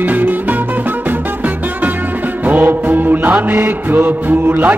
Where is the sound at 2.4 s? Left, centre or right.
Right.